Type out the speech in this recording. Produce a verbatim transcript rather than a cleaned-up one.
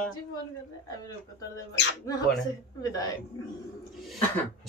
जी phone कर रहे हैं अभी, रुको थोड़ी देर बाद। कौन है? विधायक।